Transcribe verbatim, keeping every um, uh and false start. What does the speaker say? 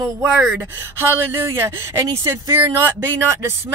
Word. Hallelujah. And he said, fear not, be not dismayed.